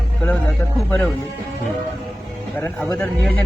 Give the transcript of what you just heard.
कळवलं तर खूप बरं होईल, कारण अगोदर नियोजन.